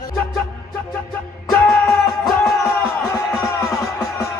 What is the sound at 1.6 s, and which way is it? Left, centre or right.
Music, centre.